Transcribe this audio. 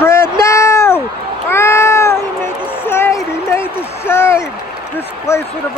No! Oh, he made the save! He made the save! This place would have